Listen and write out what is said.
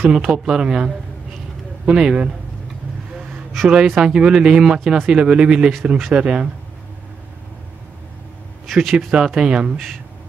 Şunu toplarım yani. Bu ne böyle? Şurayı sanki böyle lehim makinesiyle böyle birleştirmişler yani. Şu çip zaten yanmış.